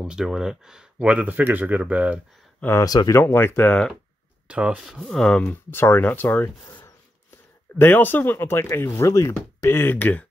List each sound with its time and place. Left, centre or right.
0.0 s speech: centre
2.8 s speech: left
3.2 s speech: left
4.5 s speech: centre
4.8 s speech: centre
5.4 s speech: left
7.8 s speech: left